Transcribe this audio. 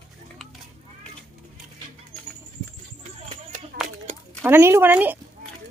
มาด้านนี้ลูกมาด้านนี้